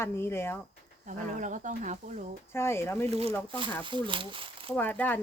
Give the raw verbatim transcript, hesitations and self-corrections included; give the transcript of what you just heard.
านนี้แล้ว เราไม่รู้เราก็ต้องหาผู้รู้ ใช่เราไม่รู้เราก็ต้องหาผู้รู้ เพราะว่าด้าน